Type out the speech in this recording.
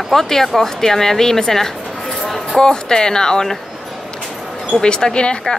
Kotia kohti ja meidän viimeisenä kohteena on kuvistakin ehkä.